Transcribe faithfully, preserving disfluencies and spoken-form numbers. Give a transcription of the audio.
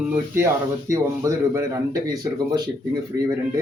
മുന്നൂറ്റി അറുപത്തി ഒമ്പത് രൂപ. രണ്ട് പീസ് എടുക്കുമ്പോൾ ഷിപ്പിംഗ് ഫ്രീ വരുന്നുണ്ട്.